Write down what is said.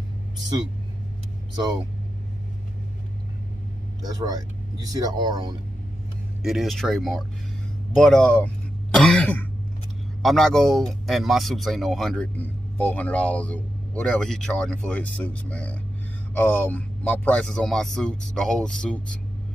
Suit. So that's right. You see that R on it. It is trademarked. But I'm not going, and my suits ain't no $100 and $400 or whatever he charging for his suits, man. My prices on my suits, the whole suits,